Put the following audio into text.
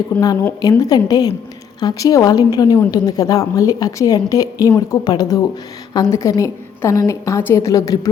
ఎందుకంటే అక్షయ వాళ్ళ ఇంట్లోనే ఉంటుంది కదా, మళ్ళీ అక్షయ అంటే ఈమెడకు పడదు. అందుకని తనని నా చేతిలో గ్రిప్లో.